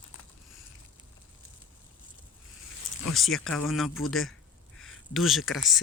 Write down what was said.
Ось яка вона буде. Дуже красива.